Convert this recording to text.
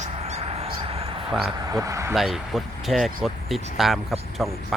ฝากกดไลค์กดแชร์กดติดตามครับช่อง